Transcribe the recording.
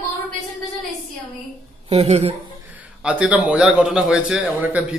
গরুর পেছন পেছন এসেছি আমি। আজকে একটা মজার ঘটনা হয়েছে, এমন একটা।